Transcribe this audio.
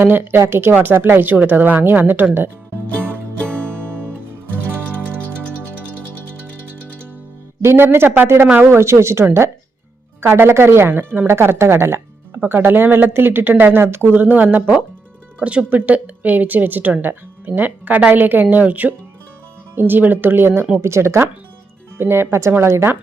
ഞാൻ രാഖിക്ക് വാട്സാപ്പിൽ അയച്ചു കൊടുത്തത്, വാങ്ങി വന്നിട്ടുണ്ട്. ഡിന്നറിന് ചപ്പാത്തിയുടെ മാവ് കുഴച്ച് വെച്ചിട്ടുണ്ട്. കടലക്കറിയാണ്, നമ്മുടെ കറുത്ത കടല. അപ്പോൾ കടല ഞാൻ വെള്ളത്തിലിട്ടിട്ടുണ്ടായിരുന്നു. അത് കുതിർന്ന് വന്നപ്പോൾ കുറച്ച് ഉപ്പിട്ട് വേവിച്ച് വെച്ചിട്ടുണ്ട്. പിന്നെ കടായിലേക്ക് എണ്ണ ഒഴിച്ചു. ഇഞ്ചി വെളുത്തുള്ളി ഒന്ന് മൂപ്പിച്ചെടുക്കാം. പിന്നെ പച്ചമുളകിടാം.